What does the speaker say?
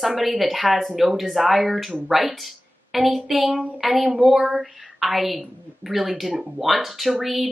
Somebody that has no desire to write anything anymore, I really didn't want to read.